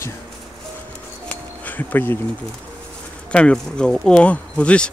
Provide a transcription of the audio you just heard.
И поедем. Камеру проколол. О, вот здесь.